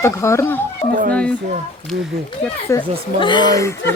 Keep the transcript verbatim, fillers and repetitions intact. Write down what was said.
Так гарно. Не знаю, Люди як це. засмагають.